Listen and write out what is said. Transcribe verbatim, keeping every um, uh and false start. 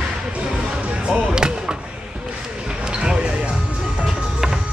Oh, oh. Oh yeah, yeah.